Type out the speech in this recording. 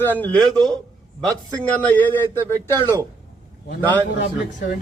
అని లేదు. భక్త్ సింగ్ అన్న ఏదైతే పెట్టాడో.